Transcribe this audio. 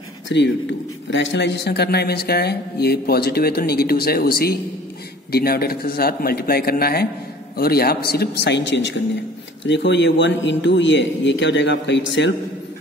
3 √2। Rationalization करना है means क्या है, ये पॉजिटिव है तो निगेटिव से उसी डिनोमिनेटर के साथ मल्टीप्लाई करना है और यहाँ सिर्फ साइन चेंज करनी है। तो देखो ये 1 इंटू ये क्या हो जाएगा आपका इटसेल्फ।